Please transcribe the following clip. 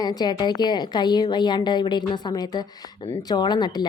ചേട്ടായിക്ക് കൈ വയ്യാണ്ട് ഇവിടെ ഇരുന്ന സമയത്ത് ചോളം നട്ടില്ല.